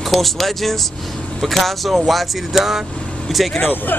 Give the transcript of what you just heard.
Coast Legends, Picasso, and YT the Don, we taking over.